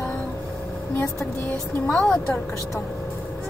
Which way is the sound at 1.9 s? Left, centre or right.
Centre.